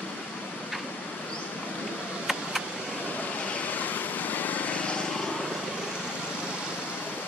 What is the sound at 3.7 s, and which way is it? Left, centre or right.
Vehicle, left.